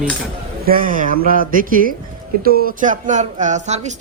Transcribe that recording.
হ্যাঁ, আমরা দেখি, কিন্তু হচ্ছে আপনার সার্ভিস।